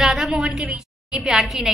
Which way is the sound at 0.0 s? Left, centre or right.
Centre.